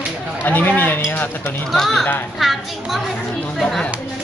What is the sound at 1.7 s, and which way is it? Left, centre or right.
Speech, centre.